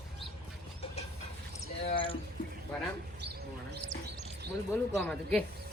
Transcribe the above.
બોલ બોલું, કામ હતું કે?